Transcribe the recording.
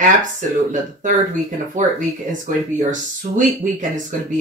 Absolutely. The third week and the fourth week is going to be your sweet week, and it's going to be